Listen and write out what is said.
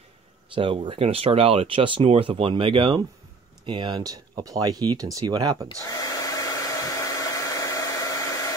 So we're going to start out at just north of 1 megohm and apply heat and see what happens.